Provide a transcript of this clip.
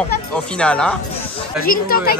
Au final, hein. J'ai une tentacule.